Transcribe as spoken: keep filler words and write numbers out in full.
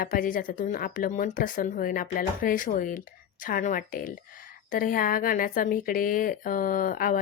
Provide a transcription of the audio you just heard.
पाहिजे, ज्याच्यातून आपलं मन प्रसन्न होईल, आपल्याला फ्रेश होईल, छान वाटेल. तर ह्या गाण्याचा मी इकडे आवाज.